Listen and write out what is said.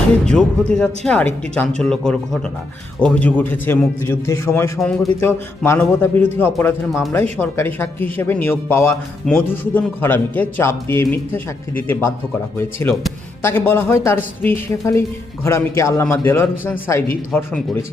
যোগ হতে যাচ্ছে আরেকটি চাঞ্চল্যকর ঘটনা। অভিযোগ উঠেছে, মুক্তিযুদ্ধের সময় সংঘটিত মানবতা বিরোধী অপরাধের মামলায় সরকারি সাক্ষী হিসেবে নিয়োগ পাওয়া মধুসূদন ঘরামিকে চাপ দিয়ে মিথ্যা সাক্ষী দিতে বাধ্য করা হয়েছিল। তাকে বলা হয় তার স্ত্রী শেফালি ঘরামিকে আল্লামা দেলোয়ার হোসেন সাঈদী ধর্ষণ করেছিলেন।